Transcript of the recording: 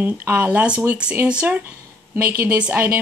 Last week's insert, making this item.